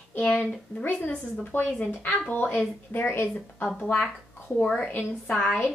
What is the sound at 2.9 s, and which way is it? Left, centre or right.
Speech, left.